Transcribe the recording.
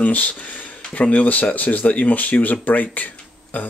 From the other sets is that you must use a brake.